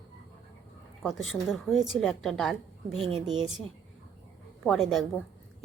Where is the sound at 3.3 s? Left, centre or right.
Right.